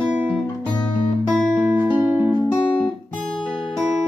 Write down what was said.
(no speech)